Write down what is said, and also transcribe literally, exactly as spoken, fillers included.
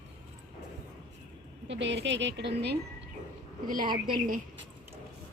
ఇంకా బీరకాయ ఇక్కడ ఉంది. ఇది లేద్దండి.